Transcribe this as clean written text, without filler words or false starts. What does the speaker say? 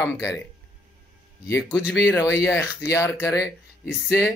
काम करे, ये कुछ भी रवैया इख्तियार करे, इससे।